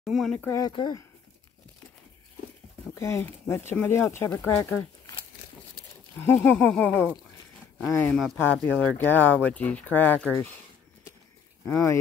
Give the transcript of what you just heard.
You want a cracker? Okay, let somebody else have a cracker. Oh, I am a popular gal with these crackers. Oh,